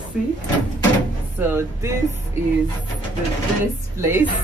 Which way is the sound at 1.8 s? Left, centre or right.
Centre.